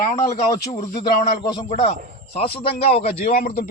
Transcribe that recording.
ద్రావణాలు కావచ్చు, వృద్ధి ద్రావణాల కోసం కూడా శాశ్వతంగా ఒక జీవామృతం.